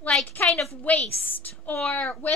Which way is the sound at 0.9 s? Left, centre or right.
Left.